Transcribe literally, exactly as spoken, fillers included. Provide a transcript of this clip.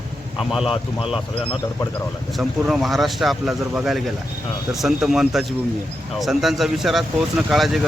आम्हाला, तुम्हाला सगळ्यांना धडपड करावं लागेल. संपूर्ण महाराष्ट्र आपला जर बघायला गेला हां. तर संत महंताची भूमी आहे. हो. संतांचा विचारात पोहोचणं काळाची.